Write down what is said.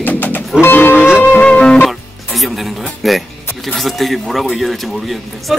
뭘 물어봐야 돼? 얘기하면 되는 거예요? 네. 이렇게 가서 되게 뭐라고 얘기해야 될지 모르겠는데.